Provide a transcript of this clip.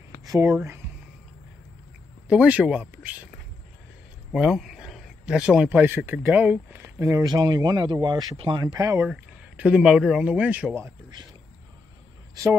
for the windshield wipers. Well, that's the only place it could go, and there was only one other wire supplying power to the motor on the windshield wipers. So